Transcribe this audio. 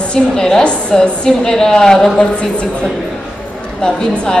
სიმღერას. სიმღერა, როგორც იცით და ვინც არ